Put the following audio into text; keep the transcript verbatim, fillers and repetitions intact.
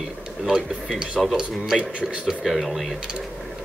like the future. So I've got some Matrix stuff going on here.